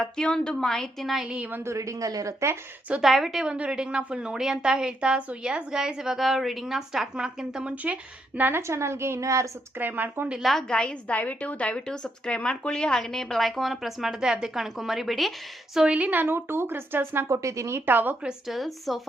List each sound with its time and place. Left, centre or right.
0.0 s a woman's voice: centre
1.2 s a woman's voice: centre
1.6 s speech: right
3.0 s speech: centre
3.4 s a woman's voice: centre
8.4 s speech: right
8.6 s a woman's voice: right
9.7 s speech: right
10.4 s speech: centre
10.7 s a woman's voice: left; by 15.3 s centre
15.9 s speech: right
17.2 s speech: right
17.8 s speech: right
18.4 s speech: centre